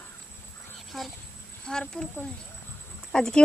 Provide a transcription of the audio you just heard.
ହରପୁର colony. ଆଜି।